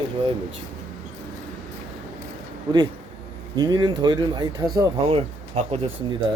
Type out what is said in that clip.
좋아요, 멸치. 우리 미미는 더위를 많이 타서 방을 바꿔줬습니다.